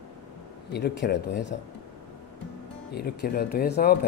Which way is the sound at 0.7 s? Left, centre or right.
Left.